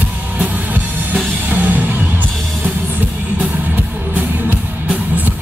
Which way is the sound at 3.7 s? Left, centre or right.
Right.